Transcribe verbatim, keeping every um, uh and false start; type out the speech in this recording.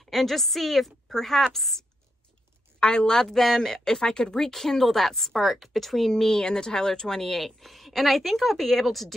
And just see if perhaps I love them, if I could rekindle that spark between me and the Tyler twenty-eight. And I think I'll be able to do